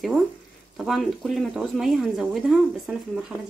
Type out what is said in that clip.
سوا. طبعا كل ما تعوز مية هنزودها، بس أنا في المرحلة دي.